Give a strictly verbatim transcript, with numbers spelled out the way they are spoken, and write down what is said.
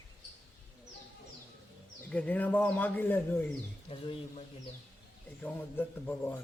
કે ઝીણા બાવા માગી લેજો એ. જોઈએ માગી લે. એ કે હું દત્ત ભગવાન.